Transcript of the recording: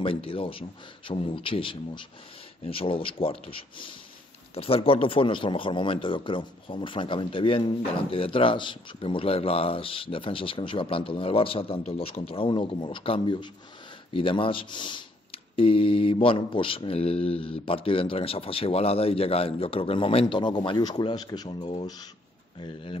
22, ¿no? Son muchísimos en solo dos cuartos. El tercer cuarto fue nuestro mejor momento, yo creo. Jugamos francamente bien, delante y detrás. Supimos leer las defensas que nos iba plantando el Barça, tanto el 2 contra 1 como los cambios y demás. Y bueno, pues el partido entra en esa fase igualada y llega, yo creo que el momento, ¿no?, con mayúsculas, que son el